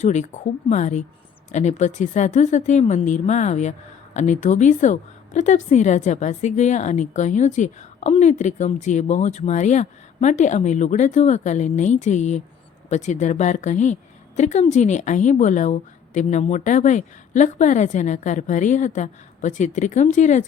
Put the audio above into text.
જોડે ખૂબ મારી અને પછી સાધુ સાથે મંદિરમાં આવ્યા અને ધોબી સૌ પ્રતાપસિંહ રાજા પાસે ગયા અને કહ્યું છે, અમને ત્રિકમજીએ બહુ જ માર્યા, માટે અમે લુગડા ધોવા કાલે નહીં જઈએ. પછી દરબાર કહે, ત્રિકમજીને અહીં બોલાવો. તેમના મોટા ભાઈ લખબા રાજાના કારભારી હતા. પછી ત્રિકમજી રાજા.